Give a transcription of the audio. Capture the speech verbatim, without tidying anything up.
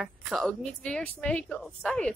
Ik ga ook niet weer smeken of zij het.